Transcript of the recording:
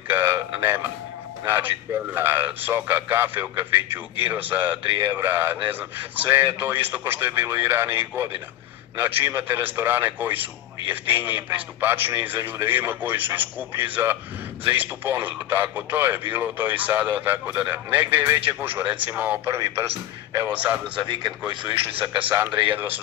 Nema. Znači, cena soka, kafe u kafiću, girosa 3 evra, ne znam, sve je to isto ko što je bilo i ranijih godina. Znači, imate restorane koji su jeftiniji, pristupačniji za ljude, ima koji su i skuplji za istu ponudu, tako, to je bilo, to je i sada, tako da ne. Negde je veća gužva, recimo Prvi prst, evo sad za vikend koji su išli sa Kasandre, jedva su